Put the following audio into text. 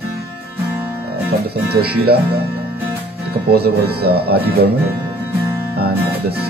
From the film Joshila. The composer was R.D. Burman, and this